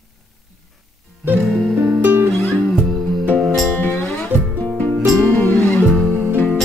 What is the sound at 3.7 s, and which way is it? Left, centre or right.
Music, left.